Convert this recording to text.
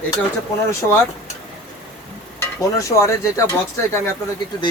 এটা হচ্ছে 1500 ওয়াট। 1500 ওয়াটের যেটা বক্সটা, এটা আমি আপনাদেরকে একটু।